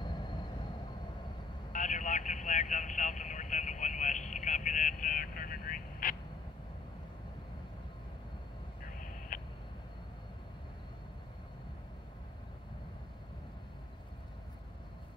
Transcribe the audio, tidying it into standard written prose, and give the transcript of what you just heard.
Roger, locked and flagged on the south and north end of 1 West. Copy that, Carmen Green.